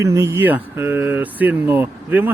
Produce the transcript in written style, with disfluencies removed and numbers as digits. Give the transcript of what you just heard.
Не є сильно вимащений.